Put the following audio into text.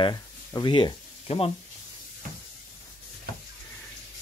Over here. Come on.